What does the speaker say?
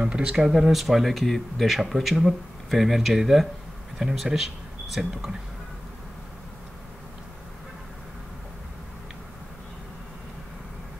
Compress کرده روز فایل که دش اپلود شده بود، firmware جدیده می‌تونیم سرش ست بکنیم.